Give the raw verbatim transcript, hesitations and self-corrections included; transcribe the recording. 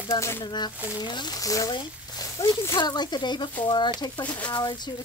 Done in an afternoon, really. Or you can cut it like the day before. It takes like an hour or two to